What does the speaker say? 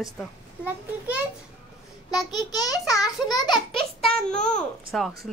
లక్కీకి సాసులు తెప్పిస్తాను. సాక్స్.